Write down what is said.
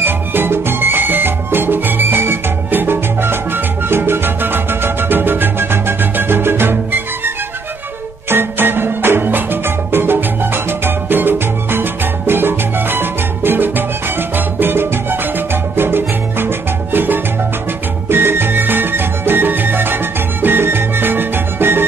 (no speech)